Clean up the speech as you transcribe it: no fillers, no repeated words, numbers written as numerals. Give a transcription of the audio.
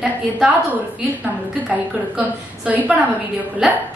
ஏதாவது ஒரு ஃபீல்ட் நம்மளுக்கு கை கொடுக்கும். ஸோ இப்போ நம்ம வீடியோக்குள்ள.